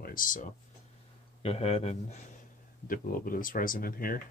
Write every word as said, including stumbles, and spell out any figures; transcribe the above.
So go ahead and dip a little bit of this resin in here.